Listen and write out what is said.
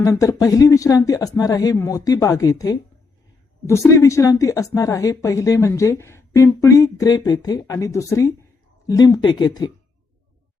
नंतर पहिली विश्रांती असणार आहे मोतीबाग येथे. दुसरी विश्रांती असणार आहे पहिले म्हणजे पिंपळी ग्रेप येथे आणि दुसरी लिमटेक येथे.